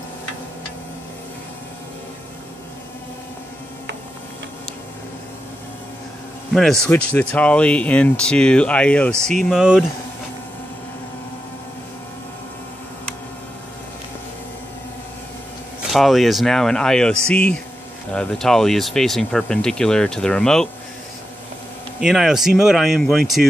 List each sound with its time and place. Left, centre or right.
6.5 s speech: centre
15.9 s speech: centre
22.0 s speech: centre